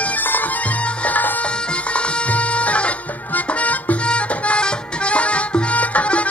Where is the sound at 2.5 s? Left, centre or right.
Left.